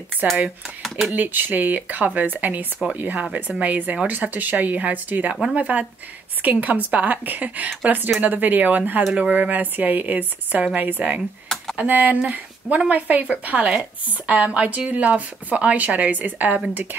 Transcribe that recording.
So it literally covers any spot you have. It's amazing. I'll just have to show you how to do that. When my bad skin comes back, we'll have to do another video on how the Laura Mercier is so amazing. And then one of my favourite palettes, I do love for eyeshadows, is Urban Decay.